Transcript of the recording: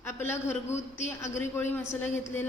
आपला घरगुती आगरी कोळी मसाला घेतलेला.